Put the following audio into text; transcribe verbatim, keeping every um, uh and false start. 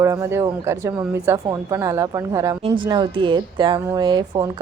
तेवढ्यामध्ये ओमकारच्या मम्मीचा फोन पण आला, पण घरा रेंज नव्हती येत, त्यामुळे फोन.